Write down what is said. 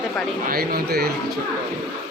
পারিনি। আই নয়তো এল কিছু একটা হবে।